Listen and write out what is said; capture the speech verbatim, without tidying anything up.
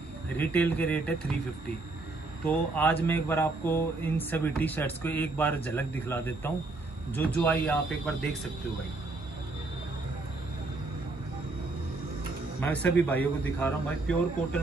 Retail के rate है three fifty. तो आज मैं एक बार आपको इन सभी टी शर्ट्स को एक बार झलक दिखला देता हूँ, जो जो आई आप एक बार देख सकते हो भाई। मैं सभी भाइयों को दिखा रहा हूँ भाई, प्योर कॉटन।